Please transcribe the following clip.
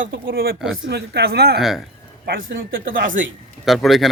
তো করবে ভাই, পারিশ্রমিক একটা আছে না? হ্যাঁ। পারিশ্রমিক তো একটা তো আছেই। তারপরে এখানে।